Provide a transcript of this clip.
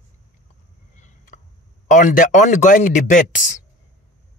On the ongoing debate.